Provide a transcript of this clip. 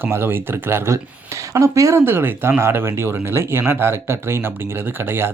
வைத்திருக்கிறார்கள். ஆனால் பேருந்துகளைத்தான் ஆட வேண்டிய ஒரு நிலை. ஏன்னா டைரெக்டாக ட்ரெயின் அப்படிங்கிறது கிடையாது.